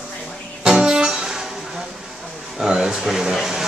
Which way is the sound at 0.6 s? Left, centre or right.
Centre.